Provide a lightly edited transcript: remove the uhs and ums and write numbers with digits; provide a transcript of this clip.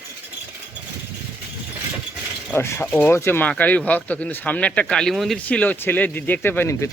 ও হচ্ছে মা কালীর ভক্ত, কিন্তু সামনে একটা কালী মন্দির ছিল, ছেলে দেখতে পায়নি।